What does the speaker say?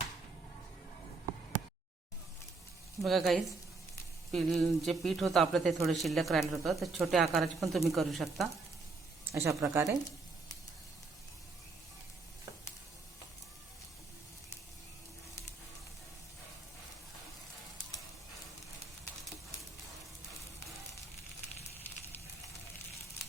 बघा गाईज, जे पीठ होतं आपलं ते थोडं शिल्लक राहिलं होतं, तर छोट्या आकाराचे पण तुम्ही करू शकता अशा प्रकारे.